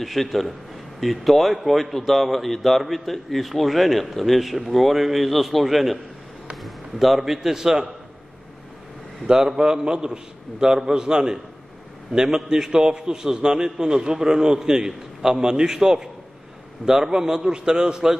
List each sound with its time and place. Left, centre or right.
0.0 s a man's voice: centre
9.3 s a man's voice: centre